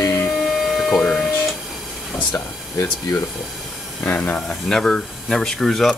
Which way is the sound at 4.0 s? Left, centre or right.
Left.